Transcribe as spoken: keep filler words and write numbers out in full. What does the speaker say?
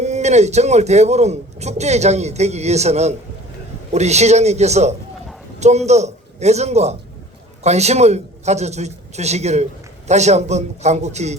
국민의 정월 대보름 축제의 장이 되기 위해서는 우리 시장님께서 좀 더 애정과 관심을 가져주시기를 다시 한번 간곡히.